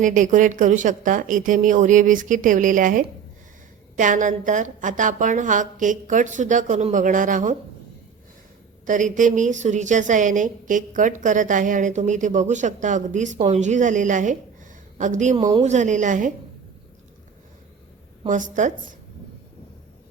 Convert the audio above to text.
Decorate करू शकता. इथे मी ओरिओ बिस्किट ठेवलेले आहेत. त्यानंतर आता आपण हा केक कटसुद्धा करून बघणार आहोत. तर इथे मी सुरीच्या साहाय्याने केक कट करत आहे आणि तुम्ही इथे बघू शकता, अगदी स्पॉन्जी झालेला आहे, अगदी मऊ झालेला आहे, मस्तच.